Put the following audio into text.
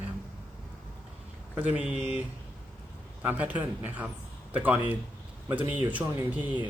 นะครับ ก็จะมี ตาม pattern นะครับ แต่ก่อนนี้มันจะมีอยู่ช่วงหนึ่งที่